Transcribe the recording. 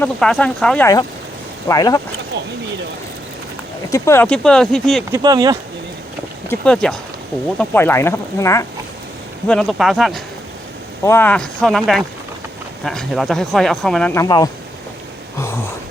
นักตกปลาช่างขาวใหญ่ครับ ไหลแล้วครับ ของไม่มีเลยวะ Gripper เอา gripper พี่ gripper มีไหม gripper เกี่ยวโอ้โหต้องปล่อยไหลนะครับนะ เพื่อนนักตกปลาท่าน เพราะว่าเข้าน้ำแดง ฮะเดี๋ยวเราจะค่อยๆเอาเข้ามาน้ำเบา